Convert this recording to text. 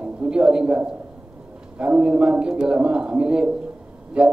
दुईटै अधिकार छ। कानुन निर्माणकै बेलामा हामीले।